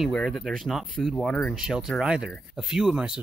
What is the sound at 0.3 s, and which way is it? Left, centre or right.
Speech, centre.